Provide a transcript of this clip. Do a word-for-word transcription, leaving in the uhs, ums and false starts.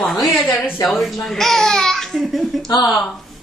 王爷在这笑，啷个？啊。